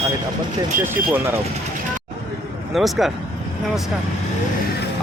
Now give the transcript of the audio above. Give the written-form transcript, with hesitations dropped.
आहेत, आपण त्यांच्याशी बोलणार आहोत. नमस्कार. नमस्कार.